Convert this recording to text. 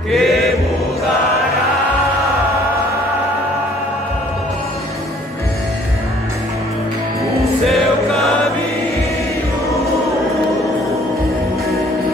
Que mudará o seu caminho.